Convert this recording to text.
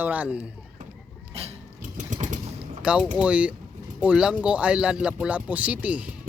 Kauoy, Olango Island, Lapu-Lapu City.